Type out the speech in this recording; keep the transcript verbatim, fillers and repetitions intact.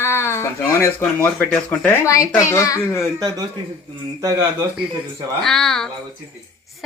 కొంచెం నూనె వేసుకొని మూత పెట్టేసుకుంటే ఇంత దోశ తీసి- ఇంత దోశ తీసి ఇంతగా దోశ తీసే చూసావా, అలా వచ్చింది.